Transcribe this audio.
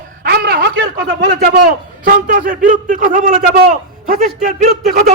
আমরা হকের কথা বলে যাব, সন্ত্রাসের বিরুদ্ধে কথা বলে যাব, ফ্যাসিস্টের বিরুদ্ধে কথা।